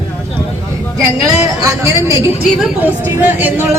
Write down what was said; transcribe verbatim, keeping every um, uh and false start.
ഞങ്ങള് അങ്ങനെ negative positive എന്നുള്ള.